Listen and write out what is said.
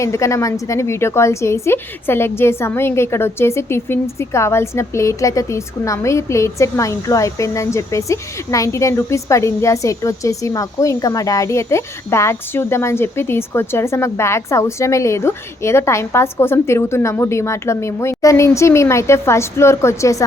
ఎందుకన్నా మంచిదని video call చేసి సెలెక్ట్ చేసాము. ఇంకా ఇక్కడ వచ్చేసి టిఫిన్స్కి కావాల్సిన ప్లేట్లు అయితే తీసుకున్నాము. ఈ ప్లేట్ సెట్ మా ఇంట్లో అయిపోయిందని చెప్పేసి 99 రూపీస్ పడింది ఆ సెట్ వచ్చేసి మాకు. ఇంకా మా డాడీ అయితే బ్యాగ్స్ చూద్దామని చెప్పి తీసుకొచ్చారు. సో మాకు బ్యాగ్స్ అవసరమే లేదు, ఏదో టైం పాస్ కోసం తిరుగుతున్నాము డిమార్ట్లో మేము. ఇక్కడ నుంచి మేమైతే ఫస్ట్ ఫ్లోర్కి వచ్చేసాము.